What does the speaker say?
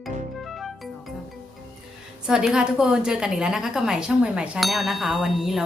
สวัสดีค่ะทุกคนเจอกันอีกแล้วนะคะกับใหม่ช่องใหม่ใหม่ Channel นะคะ วันนี้เรา